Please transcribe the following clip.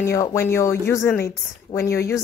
When you're using it,